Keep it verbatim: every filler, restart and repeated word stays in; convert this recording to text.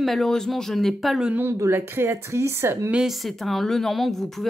Malheureusement, je n'ai pas le nom de la créatrice, mais c'est un Lenormand que vous pouvez